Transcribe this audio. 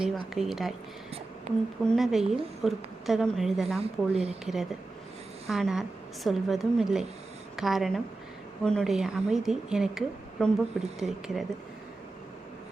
நிறைவாக்குகிறாய். உன் புன்னகையில் ஒரு புத்தகம் எழுதலாம் போலிருக்கிறது. ஆனால் சொல்வதும் இல்லை. காரணம், உன்னுடைய அமைதி எனக்கு ரொம்ப பிடித்திருக்கிறது.